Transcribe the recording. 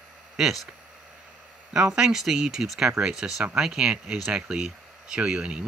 Disc. Now, thanks to YouTube's copyright system, I can't exactly show you any